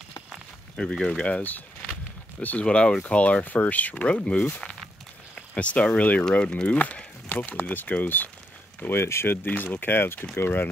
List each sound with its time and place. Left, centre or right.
0.7 s speech: centre; by 8.3 s left
8.8 s speech: left